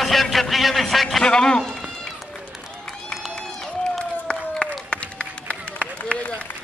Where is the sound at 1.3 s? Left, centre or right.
Centre.